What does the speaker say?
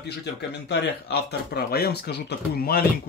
Пишите в комментариях, автор прав. А я вам скажу такую маленькую